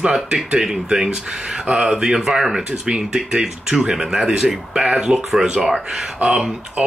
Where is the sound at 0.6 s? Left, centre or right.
Centre.